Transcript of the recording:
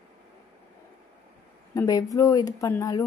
நம்ம எவ்வளோ இது பண்ணாலும்.